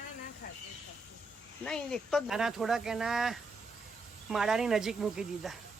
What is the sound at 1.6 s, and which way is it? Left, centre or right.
Speech, centre.